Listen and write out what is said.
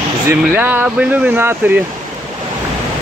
Земля в иллюминаторе.